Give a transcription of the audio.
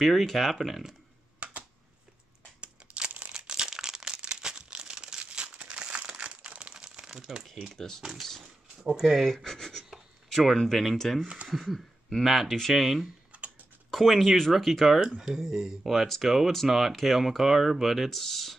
Beery Kapanen. Look how cake this is. Okay. Jordan Binnington. Matt Duchene. Quinn Hughes rookie card. Hey. Let's go. It's not Cale Makar, but it's